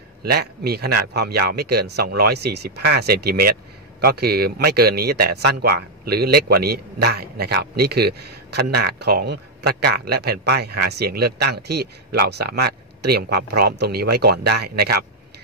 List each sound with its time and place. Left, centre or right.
0.2 s speech: right